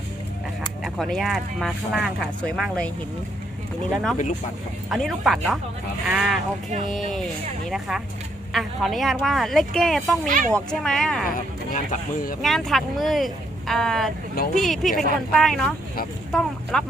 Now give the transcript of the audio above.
นะคะเดี๋ยวขออนุญาตมาข้างล่างค่ะ สวยมากเลยหินนี้แล้วเนาะ เป็นลูกปัดครับ อันนี้ลูกปัดเนาะ ครับ โอเค นี่นะคะอ่ะขออนุญาตว่าเลเก้ต้องมีหมวกใช่ไหม ครับงานถักมือครับ งานถักมือ น้อง พี่เป็นคนใต้เนาะ ครับ ต้องรับ